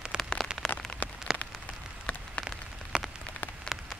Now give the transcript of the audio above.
(no speech)